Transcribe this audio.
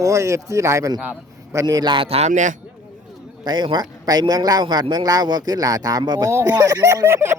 อ้ย เอฟซีหลายบัด ครับ บัดนี้หล่าถามเนี่ย ไปเมืองลาว ฮอดเมืองลาวบ่ คือหล่าถามบ่ โอ้ ฮอดอยู่